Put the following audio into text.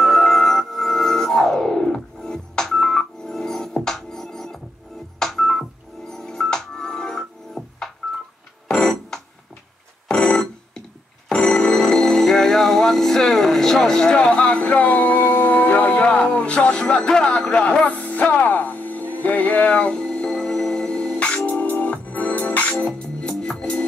Yeah, yeah, one, two, 調子どうアクロ。 Yeah, yeah, 調子はどうアクロ。 What's up? Yeah, yeah.